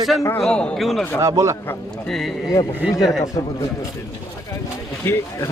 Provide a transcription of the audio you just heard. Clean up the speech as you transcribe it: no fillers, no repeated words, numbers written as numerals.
घेऊ नका. हा, बोला. की.